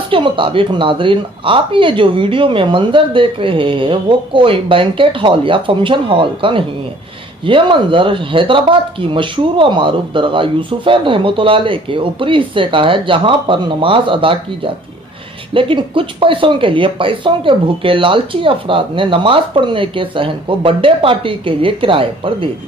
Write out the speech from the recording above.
के मुताबिक नाज़रीन, आप ये जो वीडियो में मंजर देख रहे हैं वो कोई बैंकेट हॉल या फंक्शन हॉल का नहीं है। ये मंजर हैदराबाद की मशहूर व मारूफ दरगाह यूसुफैन रहमतुल्लाह अलैह के ऊपरी हिस्से का है, जहां पर नमाज अदा की जाती है। लेकिन कुछ पैसों के लिए पैसों के भूखे लालची अफराद ने नमाज पढ़ने के सहन को बर्थडे पार्टी के लिए किराए पर दे दिया।